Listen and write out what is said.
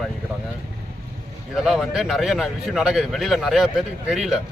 வாங்கிக்கிறாங்க. இதெல்லாம் வந்து நிறைய விஷயம் நடக்குது. வெளியில் நிறையா பேத்துக்கு தெரியல.